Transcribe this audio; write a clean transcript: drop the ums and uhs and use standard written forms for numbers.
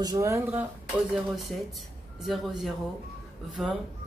Joindre au 07 00 20.